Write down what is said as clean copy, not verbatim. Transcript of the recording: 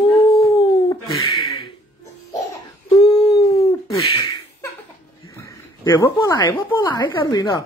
Eu vou pular, hein, Carolina?